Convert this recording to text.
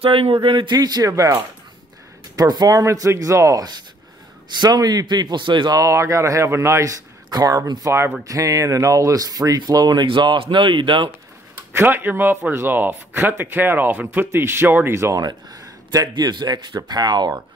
Thing we're going to teach you about, performance exhaust. Some of you people say, oh, I got to have a nice carbon fiber can and all this free-flowing exhaust. No, you don't. Cut your mufflers off, cut the cat off, and put these shorties on it. That gives extra power.